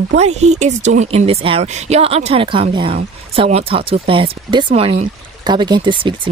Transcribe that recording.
What he is doing in this hour. Y'all, I'm trying to calm down so I won't talk too fast. This morning, God began to speak to